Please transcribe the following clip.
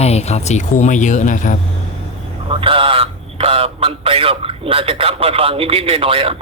ครับสี่คู่ไม่เยอะนะครับ ถ้ามันไปก็น่าจะกลับมาฟังนิดๆหน่อยๆอะ